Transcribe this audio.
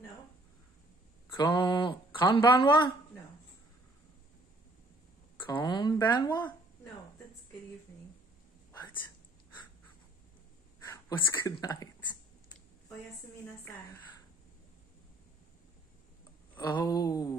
No. Konbanwa? No. Konbanwa? No, that's good evening. What? What's good night? Oyasumi nasai. Oh.